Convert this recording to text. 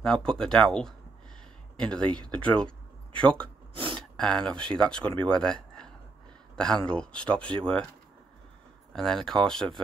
Now put the dowel into the drill chuck, and obviously that's going to be where the handle stops, as it were. And then of course I've